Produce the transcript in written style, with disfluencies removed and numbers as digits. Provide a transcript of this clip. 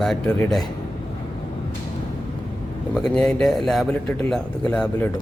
ബാറ്ററിയുടെ നമുക്ക് ഞാൻ അതിന്റെ ലാബിലിട്ടിട്ടില്ല, അതൊക്കെ ലാബിലിടും.